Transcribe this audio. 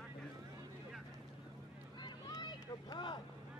Go, Pat.